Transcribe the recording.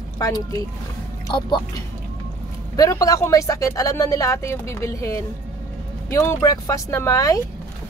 Pancake. Opo. Pero pag ako may sakit, alam na nila ate yung bibilhin. Yung breakfast na may?